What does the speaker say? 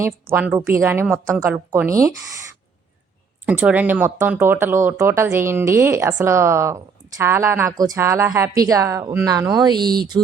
1 rupee కానీ మొత్తం కలుపుకొని చూడండి. మొత్తం టోటల్ చేయండి. అసలు చాలా నాకు చాలా హ్యాపీగా ఉన్నాను. ఈ.